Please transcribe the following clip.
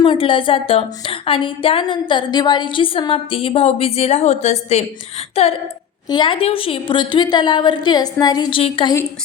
म्हटलं जातं आणि त्यानंतर दिवाळीची समाप्ती ही भाऊबीजेला होत असते. तर या दिवशी पृथ्वी तलावरती असणारी जी काही.